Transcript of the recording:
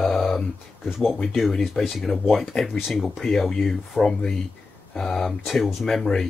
Because what we're doing is basically going to wipe every single PLU from the till's memory.